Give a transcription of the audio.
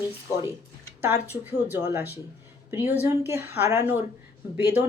Miss করে, তার চোখেও জল আসে। প্রিয়জনকে হারানোর বেদনা।